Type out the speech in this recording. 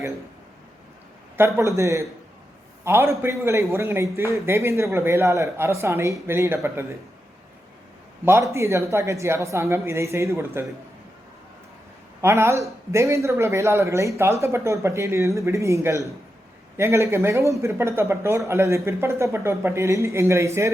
தற்பொழுது 6 பிரிவுகளை ஒருங்கிணைத்து தேவேந்திரகுல வேளாளர் அரசாணை வெளியிடப்பட்டது. பாரதிய ஜனதா கட்சி அரசாங்கம் இதை செய்து கொடுத்தது. ஆனால் தேவேந்திரகுல வேளாளர்களை தாழ்த்தப்பட்டோர் பட்டியலிலிருந்து விடுவியுங்கள், எங்களுக்கு மிகவும் பிற்படுத்தப்பட்டோர் அல்லது பிற்படுத்தப்பட்டோர் பட்டியலில் எங்களை.